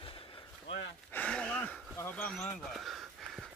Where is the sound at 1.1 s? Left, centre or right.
Centre.